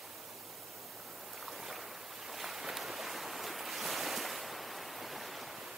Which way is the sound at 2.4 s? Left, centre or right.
Centre.